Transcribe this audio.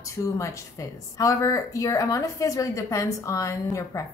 Too much fizz. However, your amount of fizz really depends on your preference.